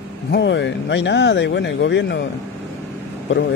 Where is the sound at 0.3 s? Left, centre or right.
Left.